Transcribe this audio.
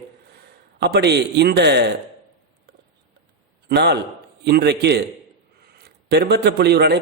அப்படி இந்த நாள் இன்றைக்கு பெரும்பற்ற புலியூர் அணை.